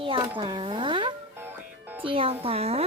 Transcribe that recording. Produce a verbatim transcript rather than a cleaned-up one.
지역아, 지역아.